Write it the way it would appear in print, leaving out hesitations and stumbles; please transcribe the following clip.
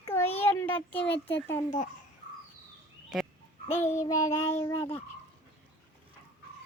കുഴി ഉണ്ടാക്കി വെച്ചിട്ടുണ്ട്. ദേ ഇവിടെ ഇവിടെ.